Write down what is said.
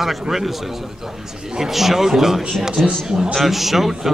Not a criticism. It's Showtime. Now, Showtime.